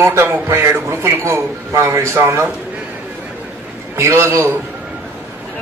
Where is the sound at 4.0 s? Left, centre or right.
Right.